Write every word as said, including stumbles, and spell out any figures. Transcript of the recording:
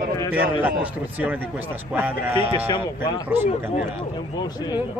Per la costruzione di questa squadra per il prossimo campionato?